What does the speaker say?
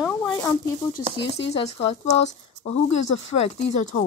Know why people just use these as collectibles? Well, who gives a frick? These are toys.